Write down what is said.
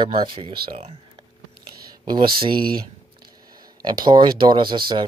Murphy. So we will see employees, daughters, etc.